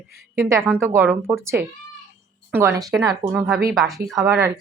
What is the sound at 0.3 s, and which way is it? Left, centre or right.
A woman's voice, centre.